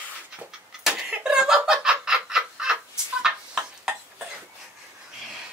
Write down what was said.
रे बाबा।